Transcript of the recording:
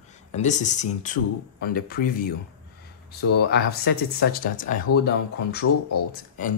And this is scene 2 on the preview. So I have set it such that I hold down Control Alt and